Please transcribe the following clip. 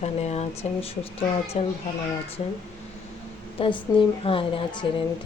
যেখানে আছেন সুস্থ আছেন, ভালো আছেন। তাসনিম আয়রা চ্যানেল।